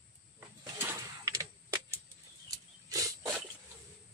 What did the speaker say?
(no speech)